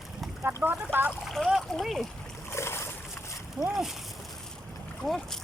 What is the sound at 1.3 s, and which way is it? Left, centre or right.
Speech, centre.